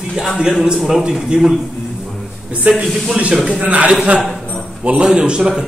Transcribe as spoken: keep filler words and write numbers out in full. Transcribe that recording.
في عندي جدول اسمه routing table متسجل فيه كل الشبكات اللي أنا عارفها. والله لو الشبكة.